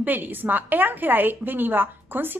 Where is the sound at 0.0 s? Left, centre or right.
Right.